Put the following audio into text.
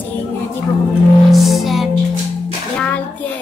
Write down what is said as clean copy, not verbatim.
Segno tipo come pesce, le alghe.